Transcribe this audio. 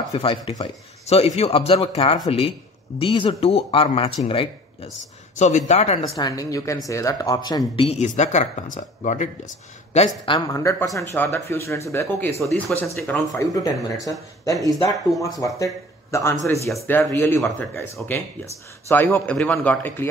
555. So if you observe carefully, these two are matching, right? Yes. So with that understanding, you can say that option D is the correct answer. Got it? Yes. Guys, I'm 100% sure that few students will be like, okay, so these questions take around 5 to 10 minutes. Then is that 2 marks worth it? The answer is yes. They are really worth it, guys. Okay. Yes. So I hope everyone got a clear